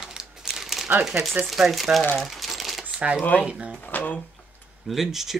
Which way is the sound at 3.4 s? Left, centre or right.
Centre.